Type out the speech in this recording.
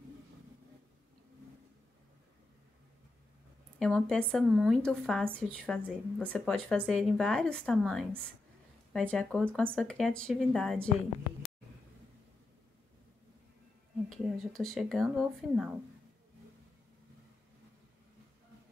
É uma peça muito fácil de fazer, você pode fazer em vários tamanhos, vai de acordo com a sua criatividade aí. Aqui eu já tô chegando ao final.